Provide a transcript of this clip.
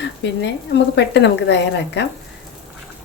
പിന്നെ നമുക്ക് പെട്ടെന്ന് നമുക്ക് തയ്യാറാക്കാം.